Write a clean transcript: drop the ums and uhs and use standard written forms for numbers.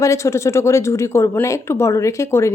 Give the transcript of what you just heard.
এবারে ছোট ছোট করে ঝুড়ি করব না, একটু বড় রেখে করে।